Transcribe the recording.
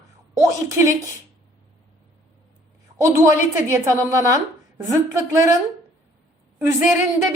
O ikilik, o dualite diye tanımlanan zıtlıkların üzerinde.